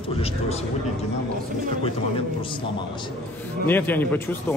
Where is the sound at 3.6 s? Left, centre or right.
Centre.